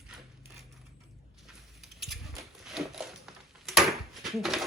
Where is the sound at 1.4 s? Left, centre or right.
Centre.